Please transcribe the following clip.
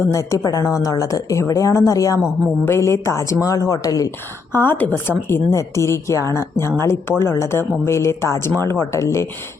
ഒന്ന് എത്തിപ്പെടണമെന്നുള്ളത്. എവിടെയാണെന്നറിയാമോ? മുംബൈയിലെ താജ്മഹൽ ഹോട്ടലിൽ. ആ ദിവസം ഇന്ന് എത്തിയിരിക്കുകയാണ്. ഞങ്ങളിപ്പോൾ ഉള്ളത് മുംബൈയിലെ താജ്മഹൽ ഹോട്ടലിലെ.